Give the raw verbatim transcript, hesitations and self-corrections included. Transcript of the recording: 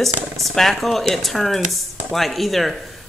This spackle, it turns like either